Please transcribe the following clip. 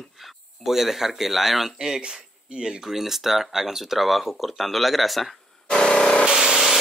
Voy a dejar que el Iron X y el Green Star hagan su trabajo cortando la grasa.